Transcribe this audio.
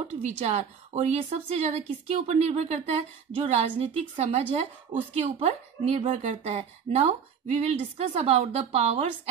विचार। और ये सबसे ज्यादा किसके ऊपर निर्भर करता है? जो राजनीतिक समझ है उसके ऊपर निर्भर करता है। Now we will discuss about the powers.